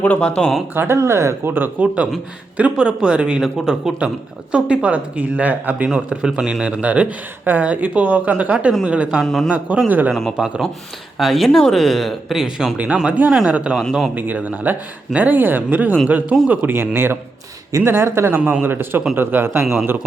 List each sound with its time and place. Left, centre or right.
0.0 s speech: centre
0.7 s a man's voice: right
0.9 s speech: right
1.5 s speech: right
2.6 s speech: centre
9.2 s speech: centre
9.5 s speech: centre
10.1 s speech: centre
10.3 s speech: centre
12.7 s a man's voice: centre